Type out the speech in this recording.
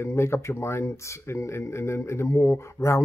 make up your mind in a more round.